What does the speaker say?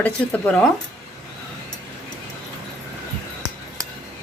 உடச்சி ஊற்ற போகிறோம்.